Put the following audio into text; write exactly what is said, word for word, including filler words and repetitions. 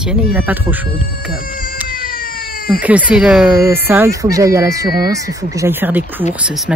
Et il n'a pas trop chaud, donc euh, donc c'est le, ça, il faut que j'aille à l'assurance, il faut que j'aille faire des courses ce matin.